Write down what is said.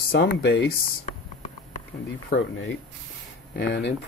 Some base can deprotonate, and in